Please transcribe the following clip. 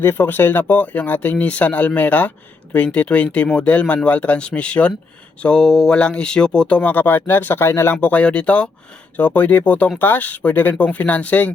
Ready for sale na po yung ating Nissan Almera 2020 model, manual transmission. So walang issue po to, mga kapartner, sakay na lang po kayo dito. So pwede po tong cash, pwede rin pong financing.